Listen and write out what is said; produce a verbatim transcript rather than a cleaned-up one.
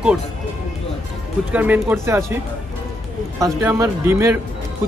Course, ফুচকার main কোর্সে আসি। ফার্স্টে আমার ডিমের।